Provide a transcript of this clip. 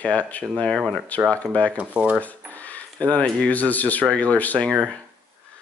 Catch in there when it's rocking back and forth. And then it uses just regular Singer.